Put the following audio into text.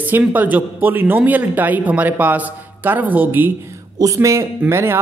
simple जो polynomial type हमारे पास curve होगी उसमें मैंने